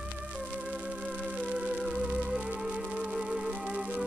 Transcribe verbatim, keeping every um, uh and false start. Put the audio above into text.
(no speech)